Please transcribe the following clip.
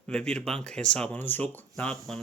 Ve bir banka hesabınız yok. Ne yapmanız